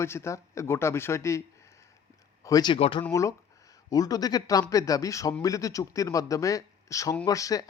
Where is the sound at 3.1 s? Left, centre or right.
Left.